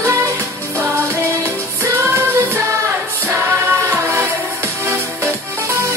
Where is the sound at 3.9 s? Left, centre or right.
Right.